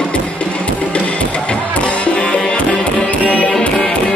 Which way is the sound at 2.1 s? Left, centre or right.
Left.